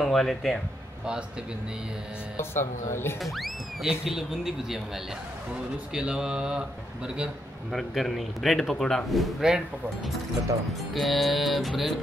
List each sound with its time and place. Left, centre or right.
0.0 s speech: centre
2.5 s speech: left
3.2 s a man's voice: centre
5.9 s speech: centre
7.7 s a man's voice: centre
10.9 s a man's voice: centre